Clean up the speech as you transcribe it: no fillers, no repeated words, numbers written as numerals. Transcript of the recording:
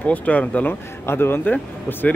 போஸ்ட்டாக இருந்தாலும் அது வந்து ஒரு.